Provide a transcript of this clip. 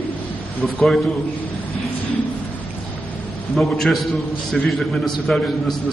В който много често се виждахме на